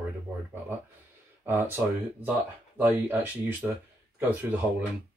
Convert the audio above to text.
Worried about that. So that they actually used to go through the hole and